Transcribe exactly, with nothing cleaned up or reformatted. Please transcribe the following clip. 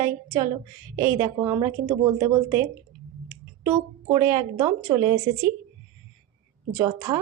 চলো। এই দেখো, আমরা কিন্তু বলতে বলতে টুক করে একদম চলে এসেছি যথা।